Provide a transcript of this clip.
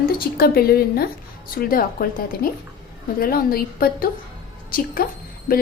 ಒಂದು ಚಿಕ್ಕ ಬೆಳ್ಳುಳ್ಳಿನ ಸುಲಿದು ಹಾಕ್ಕೊಳ್ತಾ ಇದ್ದೀನಿ. ಮೊದಲೆಲ್ಲ ಒಂದು 20 ಚಿಕ್ಕ.